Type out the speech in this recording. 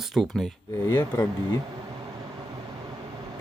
Наступний. Ідея про B.